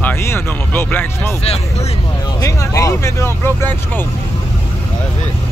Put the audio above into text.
He ain't doing blow black smoke. 7-3, motherfucker. He been doing blow black smoke. That's it.